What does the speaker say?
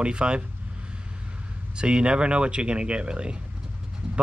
45. So you never know what you're gonna get, really.